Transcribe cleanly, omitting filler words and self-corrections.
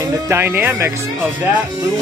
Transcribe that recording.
And the dynamics of that little